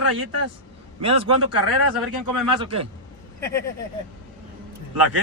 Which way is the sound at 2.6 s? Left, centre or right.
Centre.